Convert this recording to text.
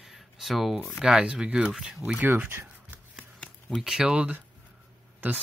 So, guys, we goofed. We goofed. We killed the